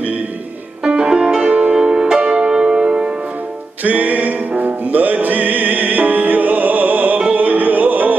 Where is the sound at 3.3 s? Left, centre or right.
Right.